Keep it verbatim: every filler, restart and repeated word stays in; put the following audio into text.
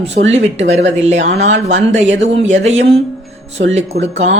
சொல்லிவிட்டு வருவதில்லை. ஆனால் வந்த எதுவும் எதையும் சொல்லிக் கொடுக்காம.